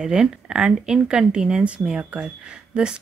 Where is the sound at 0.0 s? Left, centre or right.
Centre.